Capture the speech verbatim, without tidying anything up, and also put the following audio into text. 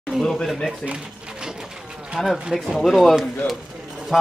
A little bit of mixing. Kind of mixing a little of